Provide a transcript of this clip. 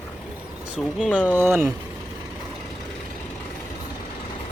สูงเนิน